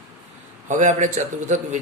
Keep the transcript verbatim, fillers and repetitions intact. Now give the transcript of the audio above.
હવે આપણે ચતુર્થક.